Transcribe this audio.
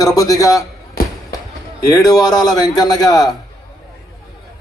తిరుపతిగా, 7 వారాల వెంకన్నగా.